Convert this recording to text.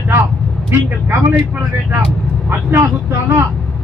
வேண்டாம், நீங்கள் கவலைப்பட வேண்டாம். அல்லாஹு தஆலா.